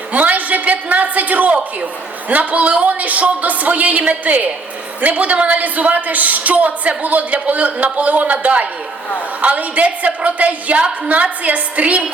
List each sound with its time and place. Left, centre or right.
0.1 s a woman's voice: right